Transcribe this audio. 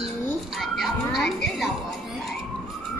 Adam ada lawatan.